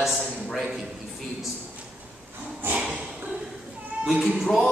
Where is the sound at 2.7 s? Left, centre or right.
Right.